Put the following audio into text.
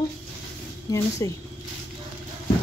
Ya no sé.